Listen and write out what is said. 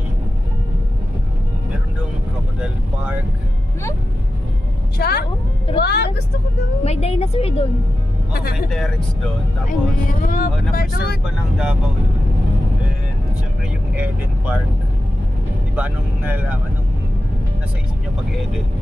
Meron doon Crocodile Park. Hmm? Siya? Oo, Wow, gusto ko doon. May dinosaur doon. Oh, may T-Rex doon. Tapos, Ay, meron. Oh, na-preserve pa ng Davao yun. And syempre yung Eden Park. Di ba anong nasa isip niyo pag Eden?